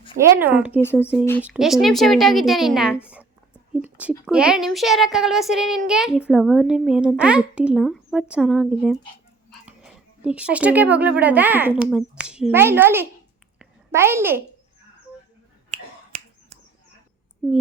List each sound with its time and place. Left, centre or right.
0.1 s a woman's voice: centre
13.6 s a sound: centre
15.7 s finger snapping: centre